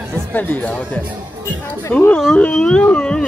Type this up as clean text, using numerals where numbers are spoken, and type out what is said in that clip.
Das ist Berliner, okay.